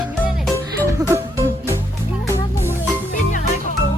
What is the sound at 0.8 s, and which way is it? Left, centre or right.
Music, centre.